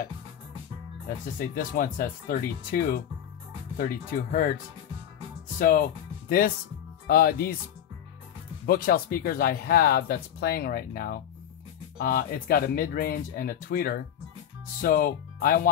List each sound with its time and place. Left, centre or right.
1.0 s speech: left
5.6 s speech: left
8.6 s speech: left